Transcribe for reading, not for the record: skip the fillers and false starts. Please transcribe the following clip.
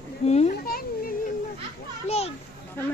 Leg.